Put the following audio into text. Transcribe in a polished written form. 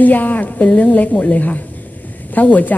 ยากเป็นเรื่องเล็กหมดเลยค่ะ ถ้าหัวใจ